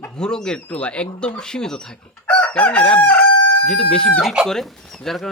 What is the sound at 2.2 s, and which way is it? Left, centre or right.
Chicken, left.